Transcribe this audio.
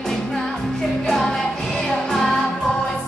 You're gonna hear my voice.